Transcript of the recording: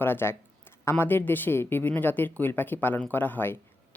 করা যাক। আমাদের দেশে বিভিন্ন জাতের কোয়েল পাখি পালন করা হয়।